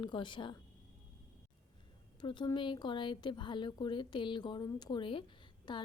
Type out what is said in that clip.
কষা। প্রথমে কড়াইতে ভালো করে তেল গরম করে তার